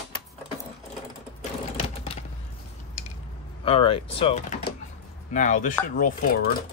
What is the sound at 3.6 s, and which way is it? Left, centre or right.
Speech, centre.